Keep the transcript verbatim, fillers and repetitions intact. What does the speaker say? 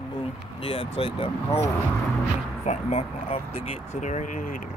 You gotta take the whole front bumper off to get to the radiator.